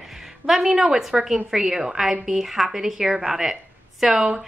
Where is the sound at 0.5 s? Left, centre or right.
Centre.